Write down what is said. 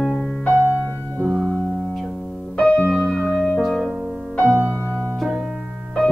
1, 2, 1, 2, 1, 2.